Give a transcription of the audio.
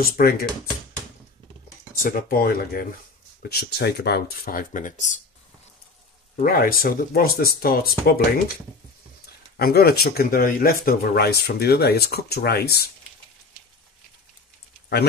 Just bring it to the boil again, which should take about 5 minutes. Right, so that once this starts bubbling, I'm going to chuck in the leftover rice from the other day. It's cooked rice. I